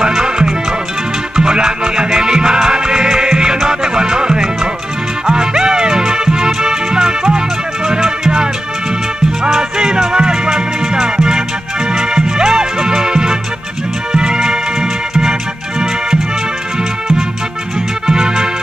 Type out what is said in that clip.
Guardo rencor. Por la gloria de mi madre, yo no te guardo rencor. A ti tampoco te podré olvidar. Así nomás, guambrita.